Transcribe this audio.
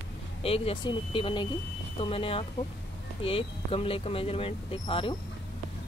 एक जैसी मिट्टी बनेगी। तो मैंने आपको ये एक गमले का मेजरमेंट दिखा रही हूँ।